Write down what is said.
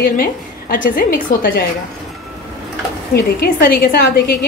में अच्छे से मिक्स होता जाएगा। ये देखिए इस तरीके से आप देखिए।